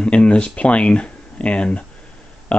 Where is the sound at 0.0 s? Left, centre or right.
Left.